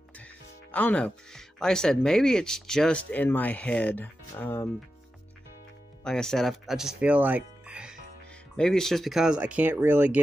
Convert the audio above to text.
I don't know. Like I said, maybe it's just in my head. Like I said, I just feel like maybe it's just because I can't really get